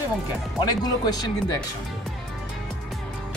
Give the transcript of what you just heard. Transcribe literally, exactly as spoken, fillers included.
এবং কেন? অনেকগুলো কোয়েশ্চেন কিন্তু একসঙ্গে।